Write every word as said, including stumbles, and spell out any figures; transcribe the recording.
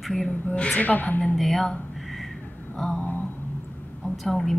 브이로그 찍어봤는데요. 어, 엄청